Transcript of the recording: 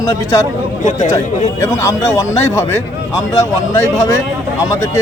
আমরা বিচার করতে চাই এবং আমরা অন্যায়ভাবে আমাদেরকে।